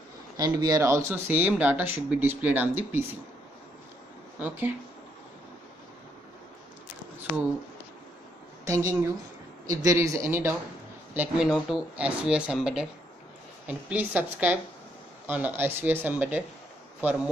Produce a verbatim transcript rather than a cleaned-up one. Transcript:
And we are also same data should be displayed on the P C. Okay, so thanking you. If there is any doubt, let me know to S V S Embedded, and please subscribe on S V S Embedded for more.